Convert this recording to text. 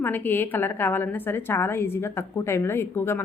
మనకి ఏ కలర్ కావాలన్నా సరే చాలా ఈజీగా తక్కువ టైంలో ఎక్కువగా.